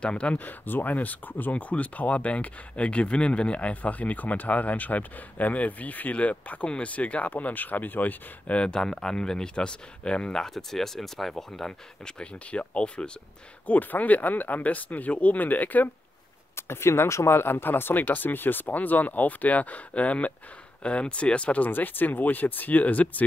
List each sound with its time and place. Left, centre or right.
0.0 s speech: left
0.4 s speech: left
8.5 s speech: left
10.3 s speech: centre
12.4 s speech: left
13.7 s speech: left
16.5 s speech: left
18.0 s speech: left
21.6 s speech: left